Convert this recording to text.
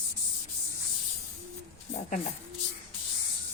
ഇതാക്കണ്ട.